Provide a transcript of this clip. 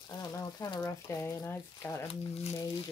I don't know, kind of rough day, and I've got a major